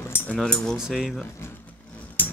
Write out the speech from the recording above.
Another wall save.